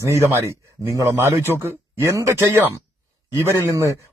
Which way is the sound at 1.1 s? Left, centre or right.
Right.